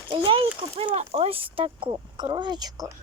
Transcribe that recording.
То я їй купила ось таку кружечку.